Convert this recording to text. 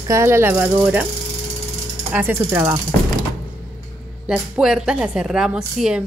Acá la lavadora hace su trabajo. Las puertas las cerramos siempre.